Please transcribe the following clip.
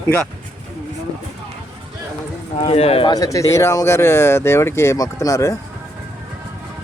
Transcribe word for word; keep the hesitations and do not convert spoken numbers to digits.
ఇంకా డి రామ్ గారు దేవుడికి మొక్కుతున్నారు.